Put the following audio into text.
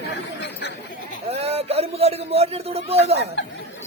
கரும்பு காட்டுக்கு மோட்டர் எடுத்து விட போதும்.